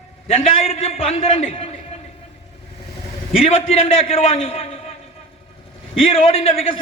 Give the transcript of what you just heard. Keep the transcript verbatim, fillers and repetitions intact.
രണ്ടായിരത്തി പന്ത്രണ്ടിൽ ഇരുപത്തിരണ്ട് ഏക്കർ വാങ്ങി. ഈ റോഡിന്റെ വികസനം.